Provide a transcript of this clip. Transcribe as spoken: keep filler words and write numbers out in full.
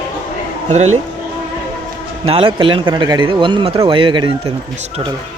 ಅದರಲ್ಲಿ ನಾಲ್ಕು ಕಲ್ಯಾಣ ಕರ್ನಾಟಕ ಗಾಡಿ ಇದೆ, ಒಂದು ಮಾತ್ರ ವಾಯುವ್ಯ ಗಾಡಿ ನಿಂತಿದೆ ಫ್ರೆಂಡ್ಸ್ ಟೋಟಲ್.